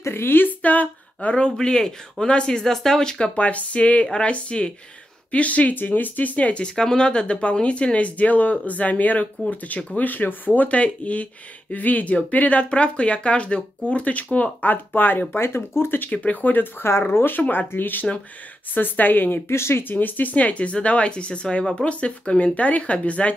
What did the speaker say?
300 рублей. У нас есть доставочка по всей России. Пишите, не стесняйтесь. Кому надо, дополнительно сделаю замеры курточек. Вышлю фото и видео. Перед отправкой я каждую курточку отпарю. Поэтому курточки приходят в хорошем, отличном состоянии. Пишите, не стесняйтесь, задавайте все свои вопросы в комментариях обязательно.